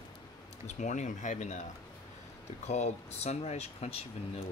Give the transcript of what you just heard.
This morning I'm having they're called Sunrise Crunchy Vanilla.